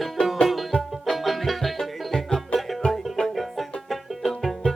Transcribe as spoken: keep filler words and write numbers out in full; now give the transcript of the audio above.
কই? আমার রিক্সা সেই দিন আপনি রাইখা গেছেন তিনটা বই।